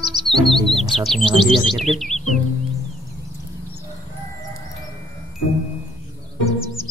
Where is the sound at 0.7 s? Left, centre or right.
Centre.